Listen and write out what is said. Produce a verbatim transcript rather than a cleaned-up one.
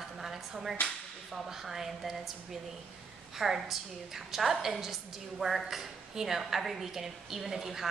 Mathematics homework. If you fall behind, then it's really hard to catch up and just do work, you know, every week, and if, even if you have.